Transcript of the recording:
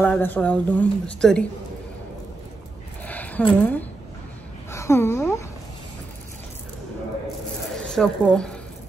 That's what I was doing, the study. So cool.